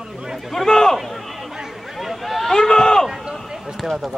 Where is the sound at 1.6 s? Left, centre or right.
Centre.